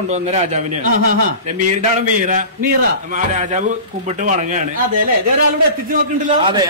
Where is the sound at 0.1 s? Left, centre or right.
Right.